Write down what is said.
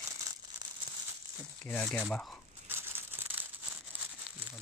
Queda aquí abajo.